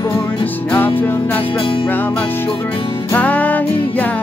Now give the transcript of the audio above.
And it's an trail nice wrapped around my shoulder, and I.